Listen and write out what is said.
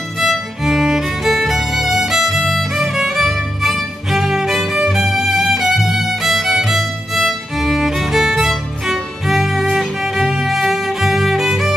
(no speech)